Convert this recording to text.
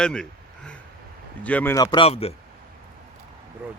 Idziemy naprawdę.